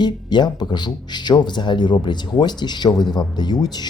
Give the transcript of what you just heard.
І я вам покажу, що взагалі роблять гості, що вони вам дають.